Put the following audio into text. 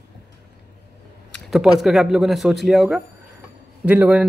तो पॉज करके आप लोगों ने सोच लिया होगा, जिन लोगों ने।